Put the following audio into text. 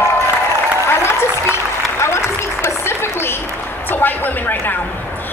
I want to speak specifically to white women right now.